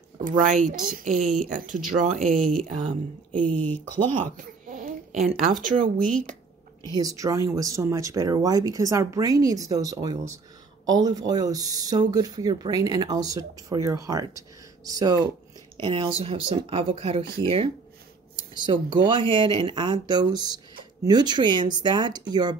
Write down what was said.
To draw a clock. And after a week, his drawing was so much better. Why? Because our brain needs those oils. Olive oil is so good for your brain and also for your heart. So, and I also have some avocado here. So go ahead and add those nutrients that your